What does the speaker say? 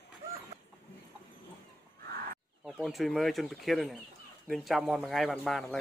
បងប្អូនជួយមើលជនពិឃាតនេះដេញចាប់មាន់មួយថ្ងៃបានឥឡូវ។